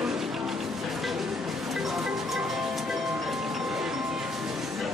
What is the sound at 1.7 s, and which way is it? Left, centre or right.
Music, centre.